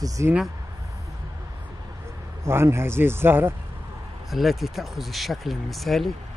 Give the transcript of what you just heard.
الزينة وعن هذه الزهرة التي تأخذ الشكل المثالي.